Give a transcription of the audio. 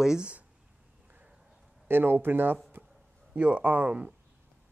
And open up your arm.